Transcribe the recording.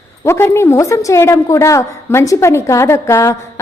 ఒకరిని మోసం చేయడం కూడా మంచి పని కాదక్కా.